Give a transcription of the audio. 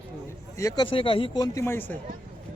एकच आहे का? ही कोणती म्हैस आहे?